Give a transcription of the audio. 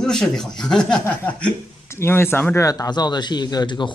友似的，好像。因为咱们这儿打造的是一个这个。